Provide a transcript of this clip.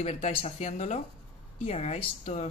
Divertáis haciéndolo y hagáis todos.